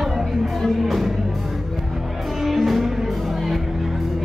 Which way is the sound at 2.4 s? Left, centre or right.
Centre.